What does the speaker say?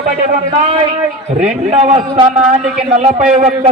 ఉన్నాయి. రెండవ స్థానానికి 41.